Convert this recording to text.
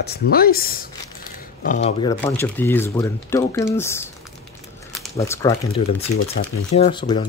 That's nice. We got a bunch of these wooden tokens. Let's crack into it and see what's happening here so we don't